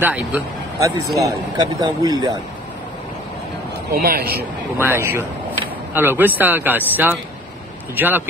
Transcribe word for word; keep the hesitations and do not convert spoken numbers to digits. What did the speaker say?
Live? Adis Live, Capitan William. Homage. Homage. Allora, questa cassa già la.